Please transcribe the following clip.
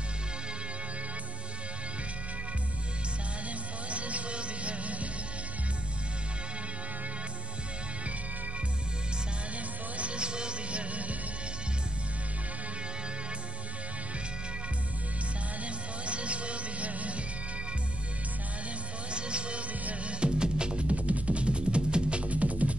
Silent voices will be heard. Silent voices will be heard. Silent voices will be heard. Silent voices will be heard.